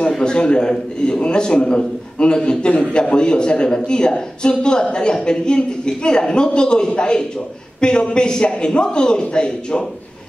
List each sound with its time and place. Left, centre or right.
0.2 s a man's voice: centre